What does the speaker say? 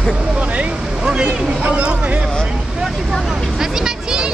Vas-y Mathilde.